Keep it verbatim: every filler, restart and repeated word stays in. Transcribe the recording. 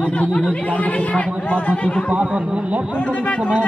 खिलाड़ी के पास और लेफ्ट इस समय।